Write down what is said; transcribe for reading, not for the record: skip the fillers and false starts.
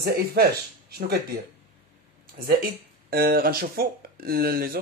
زائد فاش شنو كدير؟ زائد غنشوفوا les.